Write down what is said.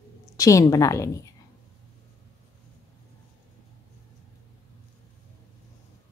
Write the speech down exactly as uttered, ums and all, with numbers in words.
Chain बना लेनी है।